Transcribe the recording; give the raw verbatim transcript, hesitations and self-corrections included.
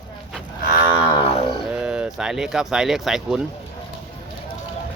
เออสายเล็กครับสายเล็กสายขุน